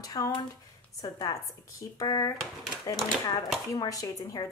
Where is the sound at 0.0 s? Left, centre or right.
Left.